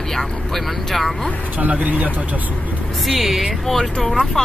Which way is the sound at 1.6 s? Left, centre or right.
Right.